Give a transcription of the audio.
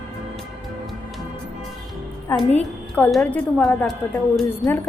आणि कलर जे तुम्हाला दाखवत आहे, ओरिजिनल.